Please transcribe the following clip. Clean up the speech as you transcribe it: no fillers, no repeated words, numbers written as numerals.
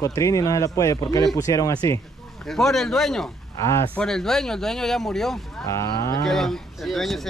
Cotrini no se la puede, ¿por qué le pusieron así? Por el dueño. Ah, por el dueño ya murió. Ah. El dueño se